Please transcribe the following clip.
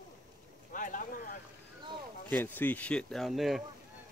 Can't see shit down there.